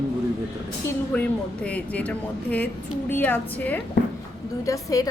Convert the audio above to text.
ভরির ভেতরে। 3 ভরির মধ্যে, যেটার মধ্যে চুড়ি আছে, দুইটা সেট।